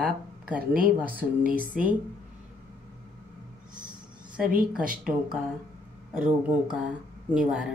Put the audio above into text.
करने व सुनने से सभी कष्टों का, रोगों का निवारण।